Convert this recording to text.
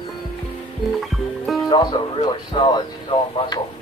She's also really solid. She's all muscle.